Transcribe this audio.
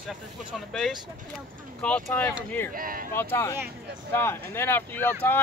After he flips on the base, call time from here. Call time. Time. And then after you yell time,